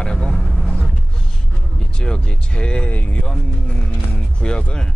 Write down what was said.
아래고 이 지역이 재위험 구역을.